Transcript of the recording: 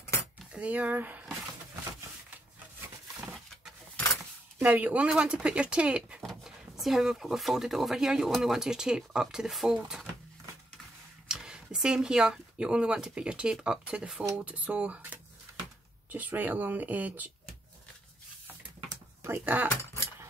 there. Now you only want to put your tape, see how we've folded it over here, you only want your tape up to the fold. The same here, you only want to put your tape up to the fold, so just right along the edge like that.